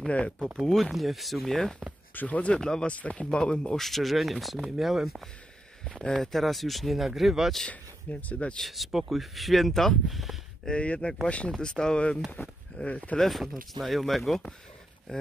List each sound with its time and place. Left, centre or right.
0.6 s speech: centre
2.2 s speech: left
2.6 s speech: centre
2.9 s speech: left
3.7 s speech: centre
7.7 s speech: left
8.5 s speech: centre
10.7 s speech: left
12.4 s speech: left
12.8 s speech: left
13.3 s speech: centre